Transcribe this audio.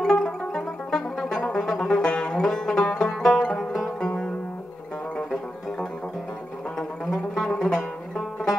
(no speech)